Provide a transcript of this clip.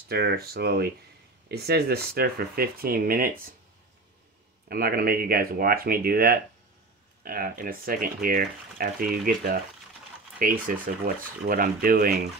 Stir slowly. It says to stir for 15 minutes. I'm not going to make you guys watch me do that. In a second here, after you get the basis of what I'm doing.